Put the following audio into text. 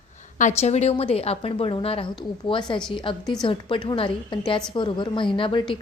आजच्या व्हिडिओमध्ये आपण बनवणार आहोत उपवासाची अगदी झटपट होणारी पण त्याचबरोबर महिनाभर.